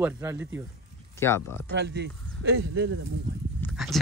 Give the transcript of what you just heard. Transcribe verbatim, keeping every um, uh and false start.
Trolley दी। क्या बात। Trolley दी ए ले ले मुंह। अच्छा।